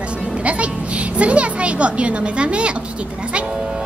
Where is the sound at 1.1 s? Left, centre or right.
Right.